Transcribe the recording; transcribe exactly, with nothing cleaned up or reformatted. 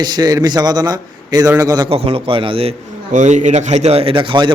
সে এর মিশা কথা না, এই ধরনের কথা কখনো কয় না যে ওই এটা খাইতে হয়, এটা খাওয়াইতে।